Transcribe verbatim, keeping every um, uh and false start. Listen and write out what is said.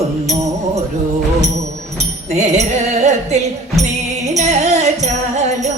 നേരത്തിൽ നീനച്ചാലും.